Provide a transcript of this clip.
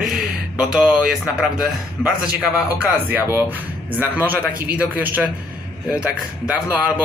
Bo to jest naprawdę bardzo ciekawa okazja, bo z nadmorza taki widok jeszcze tak dawno albo